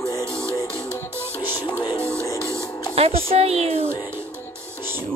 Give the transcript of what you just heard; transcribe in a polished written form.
I prefer you.